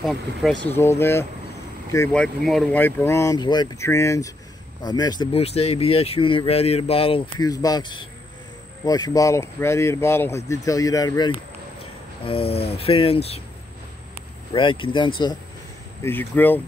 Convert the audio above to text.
Pump compressors all there. Okay, wiper motor, wiper arms, wiper trans, master booster, ABS unit, radiator bottle, fuse box, washer bottle, radiator bottle. I did tell you that already. Fans, rad condenser. Here's your grill.